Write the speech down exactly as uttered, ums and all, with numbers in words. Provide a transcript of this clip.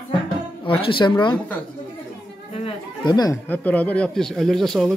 Aşçı Semra. Evet. Değil mi? Hep beraber yaptınız. Ellerinize sağlık.